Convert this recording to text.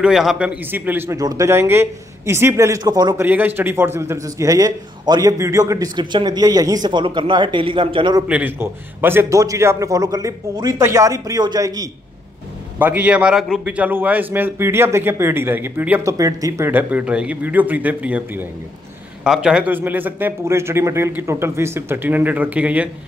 Video यहाँ पे हम इसी प्लेलिस्ट में जोड़ते जाएंगे। इसी प्लेलिस्ट को फॉलो करिएगा, study for civil services की है ये, और ये वीडियो के डिस्क्रिप्शन में दिया, यहीं से फॉलो करना है टेलीग्राम चैनल और प्लेलिस्ट को। बस ये दो चीजें आपने फॉलो कर ली, पूरी तैयारी फ्री हो जाएगी। बाकी ये हमारा ग्रुप भी चालू हुआ है, इसमें पीडीएफ देखिए पेड ही रहेगी, पीडीएफ तो पेड थी, पेड है, पेड रहेगी, वीडियो फ्री थे, फ्री है, फ्री रहेंगे। आप चाहे तो इसमें ले सकते हैं। पूरे स्टडी मटेरियल की टोटल फीस सिर्फ 1300 रखी गई है।